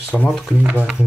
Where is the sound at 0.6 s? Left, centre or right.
Right.